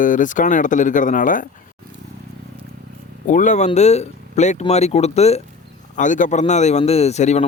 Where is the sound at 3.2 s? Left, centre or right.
Left.